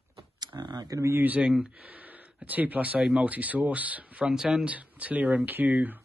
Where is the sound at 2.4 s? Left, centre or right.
Right.